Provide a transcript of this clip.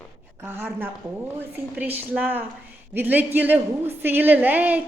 Яка гарна осінь прийшла, відлетіли гуси і лелеки.